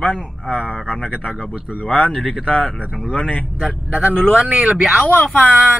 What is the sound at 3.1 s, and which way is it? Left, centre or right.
Speech, left.